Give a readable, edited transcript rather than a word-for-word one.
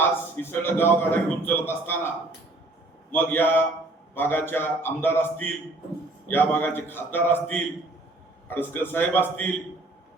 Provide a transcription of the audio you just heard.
आज ही सगळं गावगाडा घेऊन चालत असताना मग या भागाच्या आमदार असतील, या भागाचे खासदार असतील, आडसकर साहेब असतील.